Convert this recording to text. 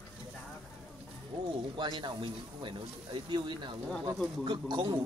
Ô, hôm qua thế nào mình cũng không phải nói ấy tiêu thế nào, hôm qua cực khó ngủ.